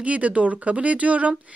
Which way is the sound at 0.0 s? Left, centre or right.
Right.